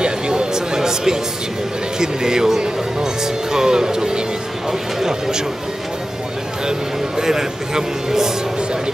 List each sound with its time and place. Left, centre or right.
0.0 s music: right
2.0 s speech: right
6.6 s speech: right